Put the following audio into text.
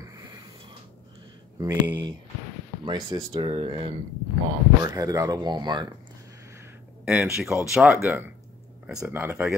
Me, my sister, and mom were headed out of Walmart, and she called shotgun. I said, not if I get